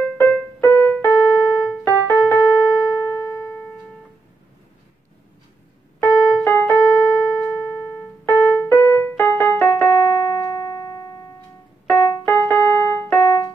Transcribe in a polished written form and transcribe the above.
(no speech)